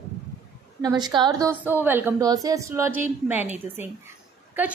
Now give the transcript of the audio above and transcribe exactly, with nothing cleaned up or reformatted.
नमस्कार दोस्तों, welcome to Aussie astrology. मैं नीतू सिंह। कछ।